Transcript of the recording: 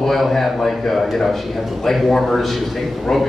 Hoyle had like, you know, she had the leg warmers, she was taking aerobic.